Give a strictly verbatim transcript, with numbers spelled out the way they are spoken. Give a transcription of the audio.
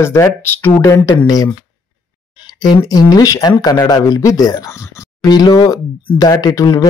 That student name in English and Kannada will be there. Below that it will be.